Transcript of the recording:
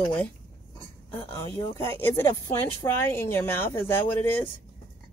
Doing? Uh-oh, you okay? Is it a French fry in your mouth? Is that what it is?